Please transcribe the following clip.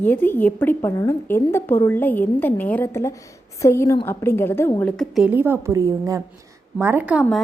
எது எப்படி பண்ணணும், எந்த பொருளில் எந்த நேரத்தில் செய்யணும் அப்படிங்கிறது உங்களுக்கு தெளிவாக புரியுங்க. மறக்காமல்.